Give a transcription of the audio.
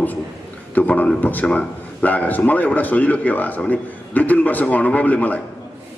त्यो बनाउने पक्षमा लागेको छु। मलाई एउटा सजिलो के भएको छ भने 2-3 वर्षको अनुभवले मलाई।